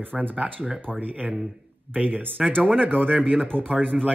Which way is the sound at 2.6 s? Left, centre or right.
Right.